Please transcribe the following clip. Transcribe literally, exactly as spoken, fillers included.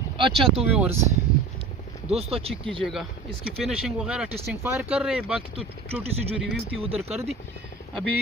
अच्छा तो व्यूअर्स दोस्तों चेक कीजिएगा इसकी फिनिशिंग वगैरह, टेस्टिंग फायर कर रहे हैं। बाकी तो छोटी सी जो रिव्यू थी उधर कर दी। अभी।